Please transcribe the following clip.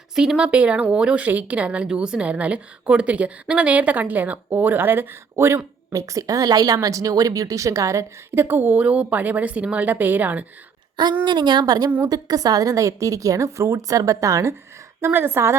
Cinema പേരാണ് ഓരോ ഷെയ്ക്കിനായിരുന്നാലും ജ്യൂസിനായിരുന്നാലും കൊടുത്തിരിക്കുന്നത്. നിങ്ങൾ നേരത്തെ കണ്ടില്ലായിരുന്നോ ഓരോ, അതായത് ഒരു ലൈല മജ്നു, ഒരു ബ്യൂട്ടീഷ്യൻകാരൻ, ഇതൊക്കെ ഓരോ പഴയ പഴയ സിനിമകളുടെ പേരാണ്. അങ്ങനെ ഞാൻ പറഞ്ഞ മുതുക്ക് സാധനം ദാ എത്തിയിരിക്കുകയാണ്. ഫ്രൂട്ട് സർബത്താണ്. നമ്മൾ സാധാ.